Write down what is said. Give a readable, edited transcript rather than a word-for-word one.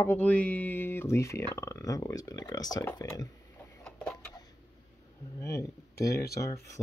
Probably Leafeon. I've always been a grass type fan. Alright, there's our